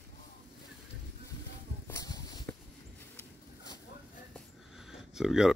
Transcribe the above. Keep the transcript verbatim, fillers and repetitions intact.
So we've got it.